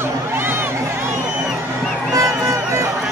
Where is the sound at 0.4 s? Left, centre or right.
Right.